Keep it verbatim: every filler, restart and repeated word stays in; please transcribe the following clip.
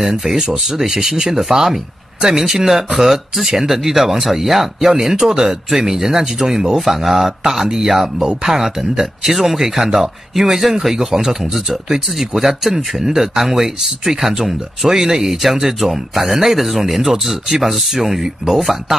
人匪夷所思的一些新鲜的发明。在明清呢，和之前的历代王朝一样，要连坐的罪名仍然集中于谋反啊、大逆啊、谋叛啊等等。其实我们可以看到，因为任何一个皇朝统治者对自己国家政权的安危是最看重的，所以呢，也将这种反人类的这种连坐制，基本上是适用于谋反大。